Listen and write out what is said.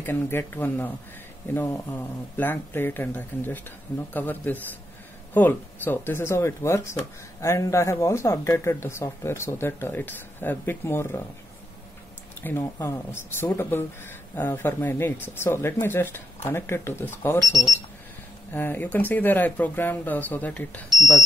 Can get one blank plate, and I can just cover this hole. So this is how it works. And I have also updated the software so that it's a bit more suitable for my needs. So let me just connect it to this power source. You can see there I programmed so that it buzzes.